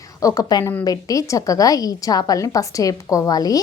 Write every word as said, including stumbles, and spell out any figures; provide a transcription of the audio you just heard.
ఒక పెనం పెట్టి చక్కగా ఈ చేపల్ని ఫస్ట్ వేపుకోవాలి.